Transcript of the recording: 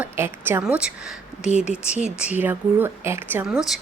1 চামচ, দিয়ে দিচ্ছি জিরা গুঁড়ো 1 চামচ।